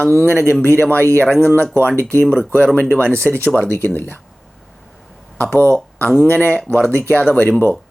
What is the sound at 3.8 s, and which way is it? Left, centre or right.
Speech, left.